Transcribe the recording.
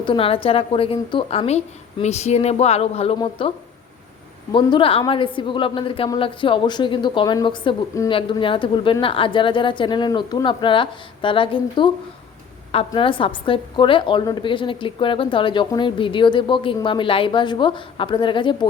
তো নাড়াচাড়া করে কিন্তু আমি মিশিয়ে নেব আরও ভালো মতো। বন্ধুরা, আমার রেসিপিগুলো আপনাদের কেমন লাগছে অবশ্যই কিন্তু কমেন্ট বক্সে একদম জানাতে ভুলবেন না। আর যারা যারা চ্যানেলে নতুন আপনারা, তারা কিন্তু আপনারা সাবস্ক্রাইব করে অল নোটিফিকেশানে ক্লিক করে রাখবেন, তাহলে যখনই ভিডিও দেবো কিংবা আমি লাইভ আসবো আপনাদের কাছে।